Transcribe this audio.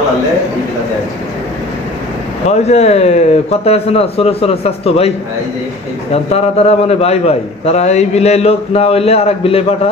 হয় যে কথা আছে না, সরে সরে স্বাস্থ্য ভাই, তারা তারা মানে ভাই ভাই, তারা এই বিলাই লোক না হইলে আর এক বিলাই পাঠা।